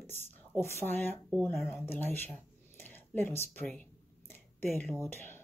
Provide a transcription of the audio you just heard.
Of fire all around Elisha. Let us pray. Dear Lord,